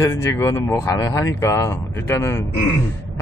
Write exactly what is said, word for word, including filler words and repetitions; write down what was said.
언제든지 그거는 뭐 가능하니까 일단은.